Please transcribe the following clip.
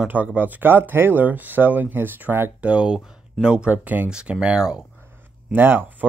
Going to talk about Scott Taylor selling his Tracto No Prep Kings Camaro. Now, for